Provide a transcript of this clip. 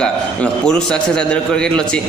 એમાં પુરુષ સાક્ષરતા દર કેટલો છે?